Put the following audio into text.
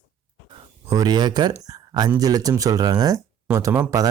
ஒரு ஏக்கர் 5 லட்சம் சொல்கிறாங்க. மொத்தமாக